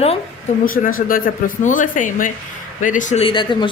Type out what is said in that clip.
Тому що наша доця проснулася, і ми вирішили їй дати можливість.